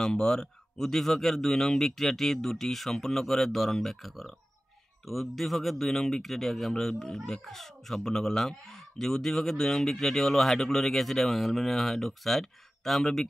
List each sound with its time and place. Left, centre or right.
0.0 s speech: centre